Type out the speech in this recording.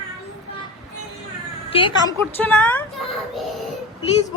কে কাম করছে না? প্লিজ।